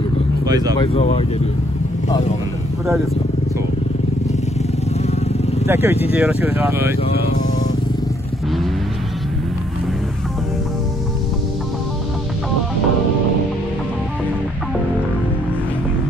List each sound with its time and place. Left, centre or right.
0.5 s speech: centre
0.7 s speech: left
5.7 s speech: centre